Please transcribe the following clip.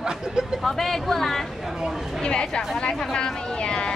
宝贝，过来，你来转过来看妈妈一眼。